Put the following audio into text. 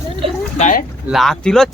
काय? लागतील.